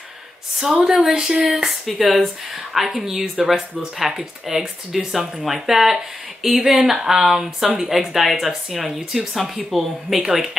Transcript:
So delicious, because I can use the rest of those packaged eggs to do something like that. Even some of the eggs diets I've seen on YouTube, some people make like